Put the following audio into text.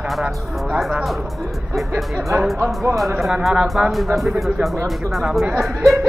Sekarang Rolling Run with Get Glow dengan harapan nanti di sosial media kita rame.